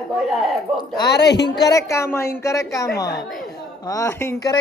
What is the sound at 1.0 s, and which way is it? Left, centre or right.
Speech, left.